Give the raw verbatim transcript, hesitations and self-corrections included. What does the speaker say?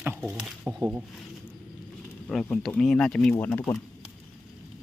โอ้โห โอ้โห รอยฝนตกนี่น่าจะมีโหวตนะทุกคน